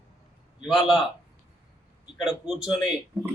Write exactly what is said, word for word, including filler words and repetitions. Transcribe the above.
ఇవాళ ఇక్కడ కూర్చొని.